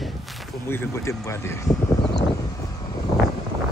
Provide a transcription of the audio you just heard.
Pou m rive kote m prale.